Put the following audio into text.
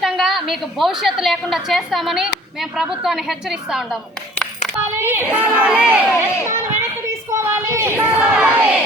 మీకు భవిష్యత్తు లేకుండా చేస్తామని మేము ప్రభుత్వాన్ని హెచ్చరిస్తా ఉంటాము. వెనక్కి తీసుకోవాలి.